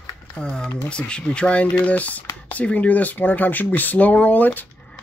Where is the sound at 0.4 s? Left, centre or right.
Centre.